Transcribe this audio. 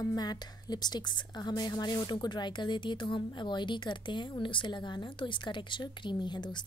Matte lipsticks हमें हमारे होठों को ड्राई कर देती है, तो हम अवॉइड ही करते हैं उन्हें उसे लगाना। तो इसका टेक्सचर क्रीमी है दोस्तों।